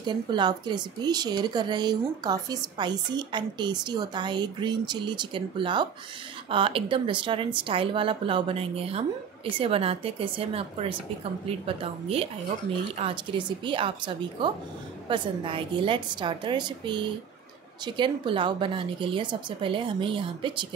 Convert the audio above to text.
Chicken pulao की recipe share कर रही हूँ। काफ़ी spicy and tasty होता है ये green chilli chicken pulao. एकदम रेस्टोरेंट स्टाइल वाला पुलाव बनाएंगे हम। इसे बनाते कैसे मैं आपको रेसिपी कंप्लीट बताऊंगी। I hope मेरी आज की रेसिपी आप सभी को पसंद आएगी। Let's start the recipe. Chicken pulao बनाने के लिए सबसे पहले हमें यहाँ पे चिकन